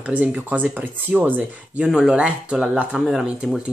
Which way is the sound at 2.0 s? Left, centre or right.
Centre.